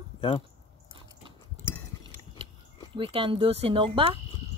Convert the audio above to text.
Yeah. We can do sinugba.